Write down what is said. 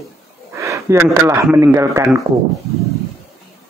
yang telah meninggalkanku.